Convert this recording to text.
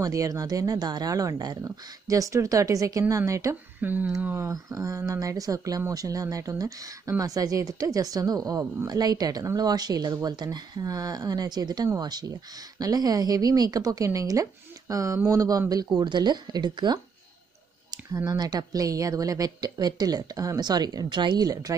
മതിയായിരുന്നു, അത് തന്നെ ധാരാളം ഉണ്ടായിരുന്നു. ജസ്റ്റ് ഒരു 30 സെക്കൻഡ് നന്നായിട്ട് സർക്കുലർ മോഷനിൽ നന്നായിട്ടൊന്ന് മസാജ് ചെയ്തിട്ട് ജസ്റ്റ് ഒന്ന് ലൈറ്റായിട്ട് നമ്മൾ വാഷ് ചെയ്യില്ല, അതുപോലെ തന്നെ അങ്ങനെ ചെയ്തിട്ട് അങ്ങ് വാഷ് ചെയ്യുക. നല്ല ഹെവി മേക്കപ്പ് ഒക്കെ ഉണ്ടെങ്കിൽ 3 പമ്പിൽ കൂടുതൽ എടുക്കുക, നന്നായിട്ട് അപ്ലൈ ചെയ്യുക. അതുപോലെ ഡ്രൈയിൽ.